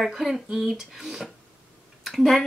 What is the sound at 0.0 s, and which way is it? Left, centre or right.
Speech, centre.